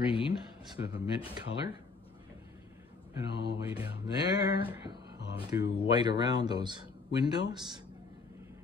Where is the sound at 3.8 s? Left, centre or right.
Centre.